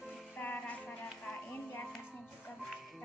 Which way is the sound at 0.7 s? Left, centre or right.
Left.